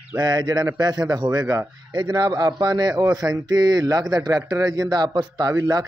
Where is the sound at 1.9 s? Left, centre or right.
Right.